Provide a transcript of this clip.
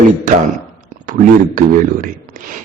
அளித்தான் புள்ளிருக்கு வேளூரே.